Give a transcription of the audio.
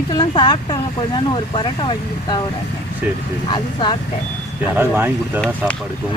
நைட்டெல்லாம் சாப்பிட்டாங்க. கொஞ்ச நேரம் ஒரு பரோட்டா வாங்கி கொடுத்தா ஒரு அண்ணன். சரி சரி. அது சாப்பிட்டேன். யாராவது வாங்கி கொடுத்தா தான் சாப்பாடு. இப்போ.